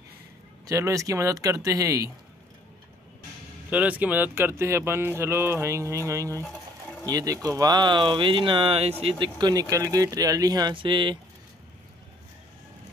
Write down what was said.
चलो इसकी मदद करते हैं, चलो इसकी मदद करते हैं अपन। चलो hang hang hang hang. ये देखो, वाह वेरी नाइस। ये देखो निकल गई ट्रॉली यहाँ से।